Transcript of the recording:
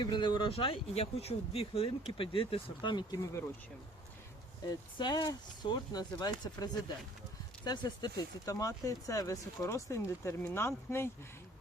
Вибрали урожай, і я хочу 2 хвилинки поділитися сортами, які ми вирощуємо. Це сорт називається "Президент". Це все з теплиці томати, це високорослий, детермінантний.